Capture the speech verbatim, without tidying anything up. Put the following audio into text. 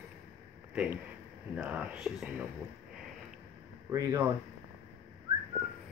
Thing. Nah, she's noble. Where are you going?